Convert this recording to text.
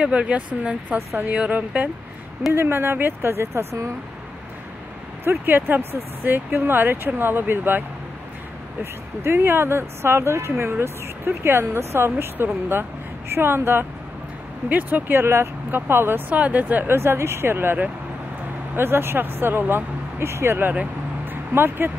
Bölgesinden sesleniyorum ben. Milli Mənəviyyat Gazetasının Türkiye temsilcisi Gülnare Çırnalı Bilbay. Dünyanın sardığı kimi virüs Türkiye'nin de sarmış durumda. Şu anda birçok yerler kapalı, sadece özel iş yerleri, özel şahıslar olan iş yerleri, market.